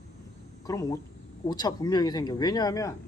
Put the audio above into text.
그럼 오차 분명히 생겨. 왜냐하면.